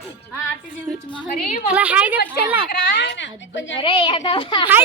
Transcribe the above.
Hi చెప్పు చెల్ల. Hi.